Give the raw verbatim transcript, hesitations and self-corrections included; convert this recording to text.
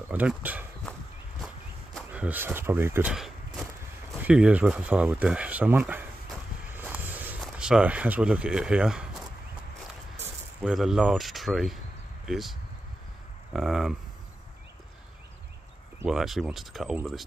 I don't, that's probably a good few years worth of firewood there for someone. So as we look at it here, where the large tree is, um, well, I actually wanted to cut all of this.